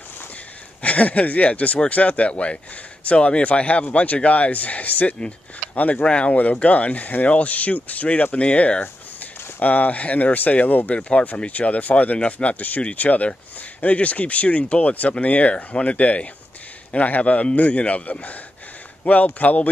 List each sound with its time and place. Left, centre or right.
0.8 s speech: left
6.0 s speech: left
8.8 s speech: left
11.0 s speech: left